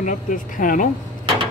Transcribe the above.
Up this panel.